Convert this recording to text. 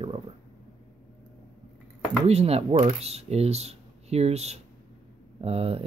Rover. And the reason that works is here's